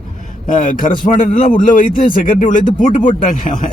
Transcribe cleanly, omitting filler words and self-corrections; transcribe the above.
கரஸ்பாண்டன்ட்லாம் உள்ளே வைத்து செக்ரட்டரி உள்ள வைத்து பூட்டு போட்டாங்க.